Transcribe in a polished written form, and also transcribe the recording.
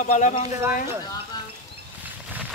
බලපන්.